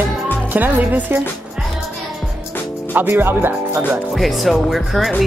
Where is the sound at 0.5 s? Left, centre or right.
Right.